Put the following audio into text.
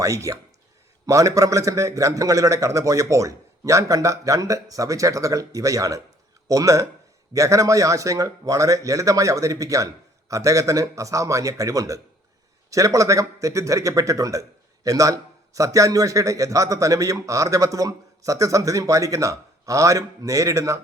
വായിക്കുക. മാണിപ്പറമ്പിലച്ചന്റെ ഗ്രന്ഥങ്ങളിലൂടെ കടന്നുപോയപ്പോൾ ഞാൻ കണ്ട രണ്ട് സവിശേഷതകൾ ഇവയാണ്. ഒന്ന്, ഗഹനമായ ആശയങ്ങൾ വളരെ ലളിതമായി അവതരിപ്പിക്കാൻ അദ്ദേഹത്തിന് അസാമാന്യ കഴിവുണ്ട്. ചിലപ്പോൾ അദ്ദേഹം തെറ്റിദ്ധരിക്കപ്പെട്ടിട്ടുണ്ട്. എന്നാൽ സത്യാന്വേഷയുടെ യഥാർത്ഥ തനിമയും ആർജവത്വവും സത്യസന്ധതയും പാലിക്കുന്ന ആരും നേരിടുന്ന